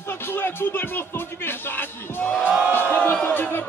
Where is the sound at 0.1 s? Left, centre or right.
Left.